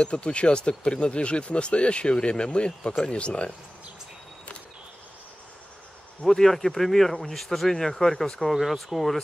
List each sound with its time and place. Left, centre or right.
0.0 s speech: left
6.2 s speech: centre